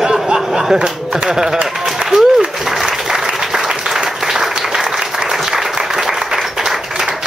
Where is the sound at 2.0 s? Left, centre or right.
Centre.